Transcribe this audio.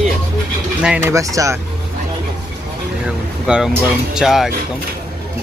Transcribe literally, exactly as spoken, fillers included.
নাই নাই, বাস চা, গরম গরম চা একদম।